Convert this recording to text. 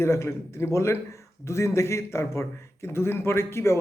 রাখলেন। তিনি বললেন দুদিন দেখি তারপর। কিন্তু দুদিন পরে কী ব্যবস্থা?